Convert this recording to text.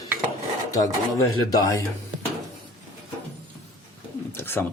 Так воно виглядає. Так само.